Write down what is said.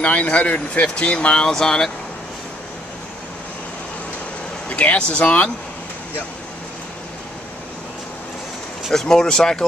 915 miles on it. The gas is on. Yep. This motorcycle